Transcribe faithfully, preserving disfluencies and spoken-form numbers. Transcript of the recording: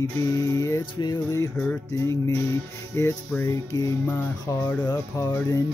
V. It's really hurting me. It's breaking my heart apart. And